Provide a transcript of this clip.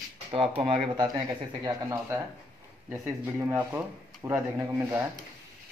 तो आपको हम आगे बताते हैं कैसे से क्या करना होता है, जैसे इस वीडियो में आपको पूरा देखने को मिल रहा है।